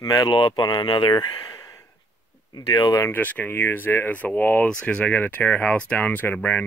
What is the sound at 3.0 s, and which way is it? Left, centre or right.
Speech, left.